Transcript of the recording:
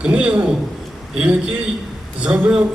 Книгу, який зробив.